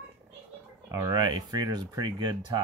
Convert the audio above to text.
All right, Ifreeta's a pretty good top.